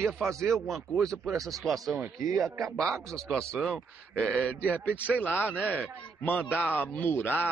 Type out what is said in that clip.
Fazer alguma coisa por essa situação aqui, acabar com essa situação, de repente, sei lá, né, mandar murar.